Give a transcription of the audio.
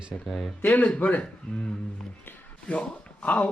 શકાય. તેલ જ ભરે. જો આ.